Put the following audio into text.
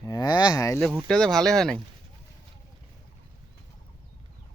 হ্যাঁ, হ্যাঁ, এলে ভুট্টা যে ভালে হয় নাই।